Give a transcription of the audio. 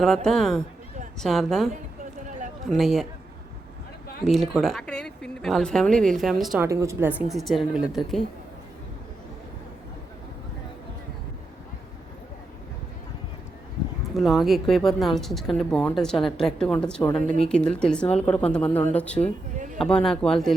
తర్వాత శారద అన్నయ్య వీళ్ళు కూడా వాళ్ళ ఫ్యామిలీ వీళ్ళ ఫ్యామిలీ స్టార్టింగ్ వచ్చి బ్లెస్సింగ్స్ ఇచ్చారండి వీళ్ళిద్దరికి. వ్లాగ్ ఎక్కువైపోతుంది ఆలోచించకండి, బాగుంటుంది, చాలా అట్రాక్టివ్గా ఉంటుంది చూడండి. మీకు ఇందులో తెలిసిన వాళ్ళు కూడా కొంతమంది ఉండొచ్చు. అబ్బా నాకు వాళ్ళు.